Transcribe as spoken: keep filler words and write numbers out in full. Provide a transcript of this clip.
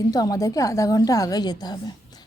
কিন্তু আমাদেরকে আধা ঘন্টা আগে যেতে হবে।